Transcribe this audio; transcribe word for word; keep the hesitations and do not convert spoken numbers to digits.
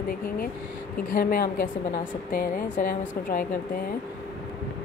देखेंगे कि घर में हम कैसे बना सकते हैं। चलें हम इसको ट्राई करते हैं।